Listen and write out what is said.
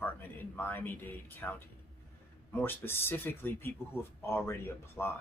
Department in Miami-Dade County. More specifically, people who have already applied.